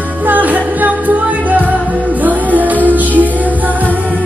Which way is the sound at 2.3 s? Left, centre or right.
Right.